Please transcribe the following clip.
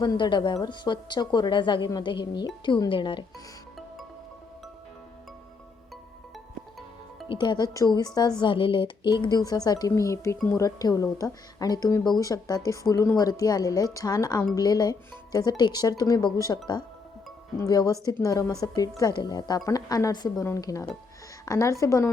बंद डब्यावर स्वच्छ कोरड्या जागेमध्ये हे मी ठेवून देणार आहे. इथे आता 24 तास झालेले आहेत. एक दिवसासाठी मी हे पीठ मुरत ठेवलं होतं आणि तुम्ही बघू शकता ते फुलून वरती आलेलं आहे, छान आंबलेलं आहे. त्याचं टेक्स्चर तुम्ही बघू शकता, व्यवस्थित नरम असं पीठ झालेलं आहे. आता आपण अनारसे बनवून घेणार आहोत. अनारसे बनवून.